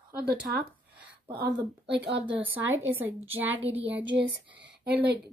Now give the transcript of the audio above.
On the top, but on the side it's like jaggedy edges, and like.